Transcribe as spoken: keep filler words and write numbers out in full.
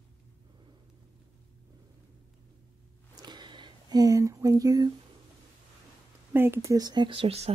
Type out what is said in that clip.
And when you make this exercise,